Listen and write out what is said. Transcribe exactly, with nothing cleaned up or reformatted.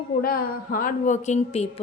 కూడా hard working people.